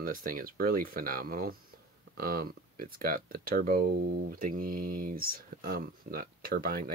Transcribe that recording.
This thing is really phenomenal. It's got the turbo thingies, not turbine.